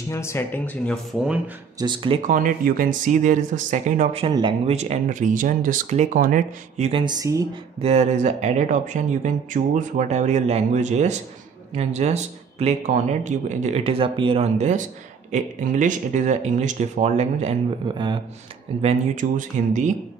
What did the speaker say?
Settings in your phone, just click on it. You can see there is a second option, language and region. Just click on it. You can see there is an edit option. You can choose whatever your language is and just click on it. It is appear on this English. It is an English default language, and when you choose Hindi,